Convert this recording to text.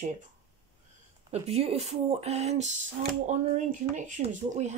A beautiful and soul honouring connection is what we